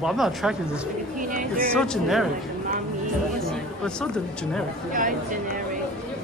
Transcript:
Well, I'm not attracted to this. It's so generic. Like mommy. But it's so generic. Yeah, it's generic.